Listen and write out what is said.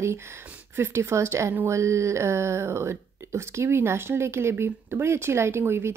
51st annual उसकी भी national day के लिए भी, तो बड़ी अच्छी लाइटिंग हुई हुई।